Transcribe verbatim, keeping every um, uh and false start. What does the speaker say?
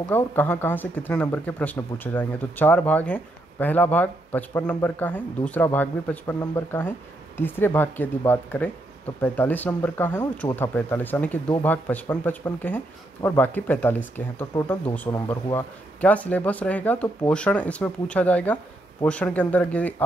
होगा और कहाँ कहाँ से कितने नंबर के प्रश्न पूछे जाएंगे। तो चार भाग हैं। पहला भाग पचपन नंबर का है, दूसरा भाग भी पचपन नंबर का है, तीसरे भाग की यदि बात करें तो पैंतालीस नंबर का है और चौथा पैंतालीस, यानी कि दो भाग पचपन पचपन के हैं और बाकी पैंतालीस के हैं, तो टोटल दो सौ नंबर हुआ। क्या सिलेबस रहेगा? तो पोषण इसमें पूछा जाएगा। पोषण के अंदर यदि।